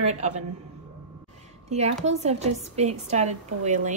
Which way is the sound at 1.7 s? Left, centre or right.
Right.